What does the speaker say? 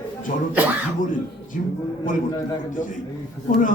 জনতার জীবনের জীবন পরিবর্তন করতে চাই। ওরা।